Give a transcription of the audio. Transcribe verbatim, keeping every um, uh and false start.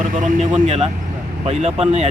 करून निघून गेला. पहिलं पण.